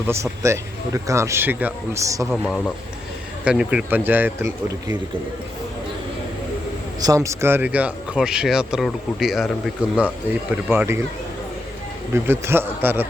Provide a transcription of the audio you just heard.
ദിവസത്തെ ഒരു കാർഷിക ഉത്സവമാണ് കഞ്ഞിക്കുഴി പഞ്ചായത്തിൽ ഒരുക്കിയിരിക്കുന്നത്. സാംസ്കാരിക ഘോഷയാത്രയോടുകൂടി ആരംഭിക്കുന്ന ഈ പരിപാടിയിൽ വിവിധ തരത്തിൽ.